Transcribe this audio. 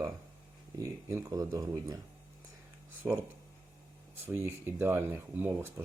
І інколи до грудня. Сорт в своїх ідеальних умовах.